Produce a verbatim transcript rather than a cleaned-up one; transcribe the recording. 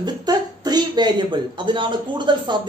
With three variable അതിനാണ് കൂടുതൽ സാധ്യത.